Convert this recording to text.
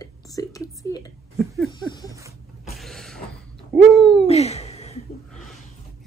So you can see it. Woo!